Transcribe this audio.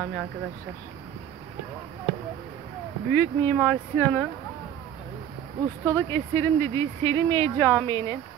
Arkadaşlar. Büyük Mimar Sinan'ın ustalık eserim dediği Selimiye Camii'nin.